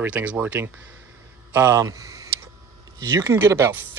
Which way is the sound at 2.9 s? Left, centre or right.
Centre.